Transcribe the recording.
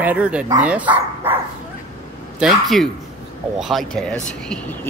Better than this? Thank you. Oh, hi, Taz.